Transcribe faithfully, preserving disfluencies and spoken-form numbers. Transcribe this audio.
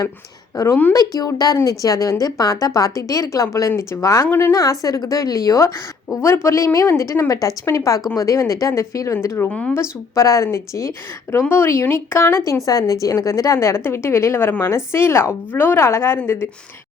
ரொம்ப க்யூட்டாக இருந்துச்சு. அது வந்து பார்த்தா பார்த்துக்கிட்டே இருக்கலாம் போல் இருந்துச்சு. வாங்கணும்னு ஆசை இருக்குதோ இல்லையோ, ஒவ்வொரு பொருளையுமே வந்துட்டு நம்ம டச் பண்ணி பார்க்கும்போதே வந்துட்டு அந்த ஃபீல் வந்துட்டு ரொம்ப சூப்பராக இருந்துச்சு. ரொம்ப ஒரு யூனிக்கான திங்ஸாக இருந்துச்சு. எனக்கு வந்துட்டு அந்த இடத்த விட்டு வெளியில் வர மனசே இல்லை, அவ்வளோ ஒரு அழகாக இருந்தது.